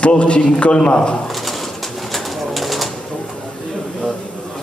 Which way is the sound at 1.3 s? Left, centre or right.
Centre.